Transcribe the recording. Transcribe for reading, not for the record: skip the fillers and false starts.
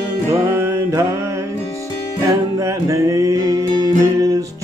Blind eyes, and that name is.